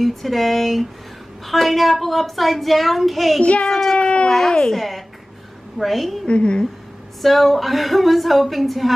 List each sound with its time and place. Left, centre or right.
0.0 s speech: centre
3.6 s a child's voice: centre
4.7 s speech: centre
6.2 s a woman's voice: left
7.2 s speech: centre